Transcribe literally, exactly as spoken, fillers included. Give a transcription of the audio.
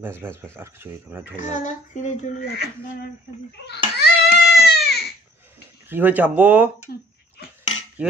ব্যাস ব্যাস ব্যাস, আর কিছু দিতে হবে না, ঝোল। কি হয়েছে আব্বু? কি?